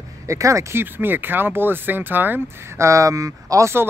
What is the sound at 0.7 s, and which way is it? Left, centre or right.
Speech, right.